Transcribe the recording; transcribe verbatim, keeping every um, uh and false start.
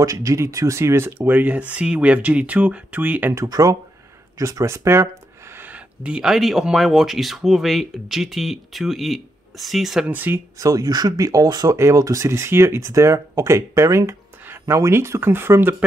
G T two series, where you see we have G T two, two E and two Pro. Just press pair. The I D of my watch is Huawei G T two E C seven C, so you should be also able to see this here. It's there. Okay, pairing. Now we need to confirm the